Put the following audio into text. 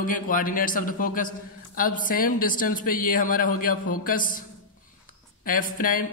गए coordinates of the focus. अब same distance पे ये हमारा हो गया focus F prime.